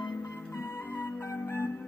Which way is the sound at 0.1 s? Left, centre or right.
Left.